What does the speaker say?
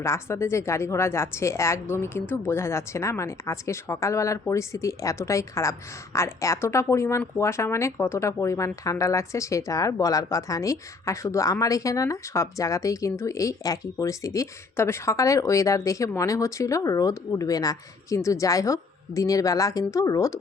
রাস্তাতে যে গাড়ি ঘোড়া যাচ্ছে একদমই কিন্তু বোঝা যাচ্ছে না। মানে আজকে সকালবেলার পরিস্থিতি এতটাই খারাপ, আর এতটা পরিমাণ কুয়াশা, মানে কতটা পরিমাণ ঠান্ডা লাগছে সেটা আর বলার কথা নেই। আর শুধু আমার এখানে না, সব জায়গাতেই কিন্তু এই একই পরিস্থিতি। তবে সকালের ওয়েদার দেখে মনে হচ্ছিল রোদ উঠবে না, কিন্তু যাই হোক দিনের বেলা কিন্তু রোদ।